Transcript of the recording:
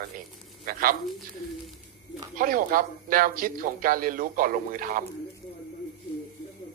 นั่นเองนะครับ ข้อที่ 6 ครับ แนวคิดของการเรียนรู้ก่อนลงมือทำ